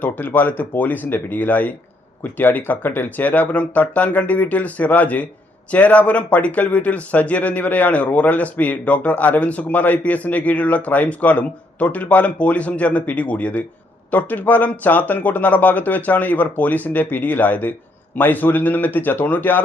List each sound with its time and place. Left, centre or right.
0.0 s speech: left